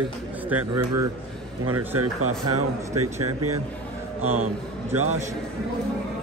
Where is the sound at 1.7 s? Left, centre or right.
Right.